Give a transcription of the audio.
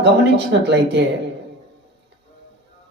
గమనించినట్లయితే.